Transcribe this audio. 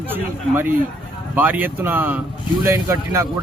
మరి భారీ ఎత్తున క్యూ లైన్ కట్టినా కూడా.